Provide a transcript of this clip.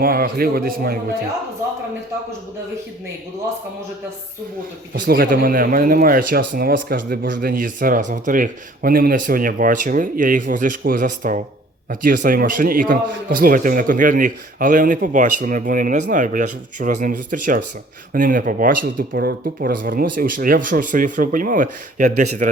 Бумага хліба десь має бути. Наряду, завтра в них також буде вихідний. Будь ласка, можете в суботу підійти. Вони Послухайте мене, в мене немає часу на вас кожен божий день їздити. Це раз. Во-вторых, вони мене сьогодні бачили, я їх возле школи застав. На тій ж самій машині. І Правильно, послухайте мене, конкретно їх, але вони побачили мене, бо вони мене знають, бо я ж вчора з ними зустрічався. Вони мене побачили, тупо, тупо розвернувся і ушли. Я що, ви розуміли, я 10 разів.